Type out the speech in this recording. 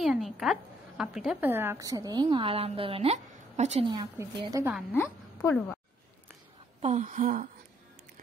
කියන එකත් අපිට ප අක්ෂරයෙන් ආරම්භ වන වචනයක් විදියට ගන්න පුළුවන්. පහ.